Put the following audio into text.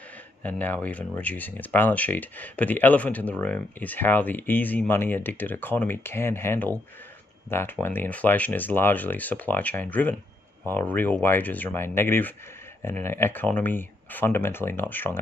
and now even reducing its balance sheet. But the elephant in the room is how the easy money addicted economy can handle that when the inflation is largely supply chain driven, while real wages remain negative and an economy fundamentally not strong.